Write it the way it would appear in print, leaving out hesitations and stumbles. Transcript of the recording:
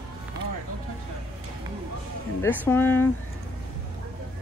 And this one.